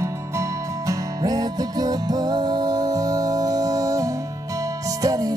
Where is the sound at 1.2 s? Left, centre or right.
Right.